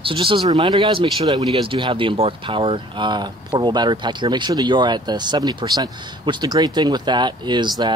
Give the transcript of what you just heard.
So just as a reminder, guys, make sure that when you guys do have the EmbarkPower portable battery pack here, make sure that you're at the 70%, which the great thing with that is that